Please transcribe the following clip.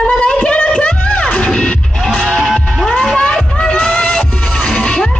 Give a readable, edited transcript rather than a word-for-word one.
まだいけるか。